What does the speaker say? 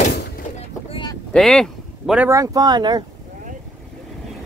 Yeah, whatever I can find there.